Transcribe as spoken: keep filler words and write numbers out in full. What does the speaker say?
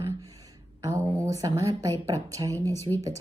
เอาสามารถไปปรับใช้ในชีวิตประจำ